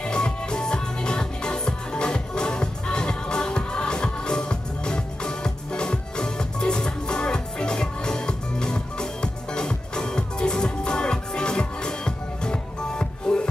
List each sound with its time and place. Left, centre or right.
0.0 s music: centre